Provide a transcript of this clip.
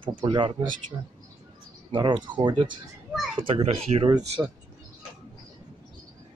Популярностью. Народ ходит, фотографируется.